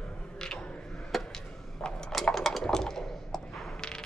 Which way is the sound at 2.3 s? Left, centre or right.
Centre.